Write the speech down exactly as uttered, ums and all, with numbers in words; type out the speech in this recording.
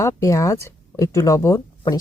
পেঁয়াজ, একটু লবণ, মানে।